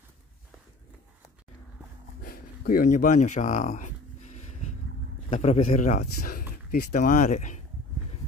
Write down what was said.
Qui ogni bagno ha la propria terrazza, vista mare.